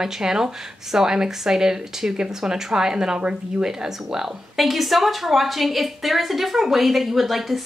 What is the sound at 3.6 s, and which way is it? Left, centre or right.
Speech, right.